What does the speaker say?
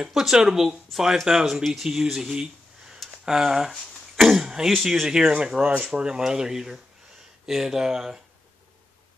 It puts out about 5,000 BTUs of heat. I used to use it here in the garage before I got my other heater. It